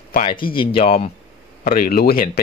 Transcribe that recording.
ฝ่ายที่ยินยอม หรือรู้เห็น